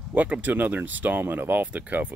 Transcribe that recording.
Welcome to another installment of Off the Cuff.